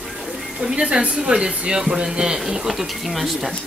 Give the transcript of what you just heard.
これ皆さんすごいですよ。これね、いいこと聞きました。